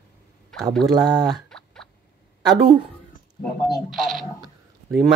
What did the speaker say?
Kaburlah. Aduh. Berapa nih? 4. 5.